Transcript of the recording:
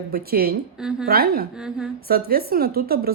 Якби тень, Мгм. Правильно? Мгм. Соответственно, тут.